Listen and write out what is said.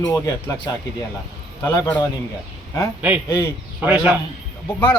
ಹೋಗಿ 10 ಲಕ್ಷ ಹಾಕಿದೆಯಲ್ಲ, ತಲೆ ಬೇಡವಾ ನಿಮಗೆ? ಹಾಂ. ಏಯ್, ಏಯ್. ಸುರೇಶ. ಮಾಡು.